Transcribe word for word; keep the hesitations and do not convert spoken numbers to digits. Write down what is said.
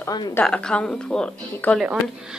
On that account, what he got it on.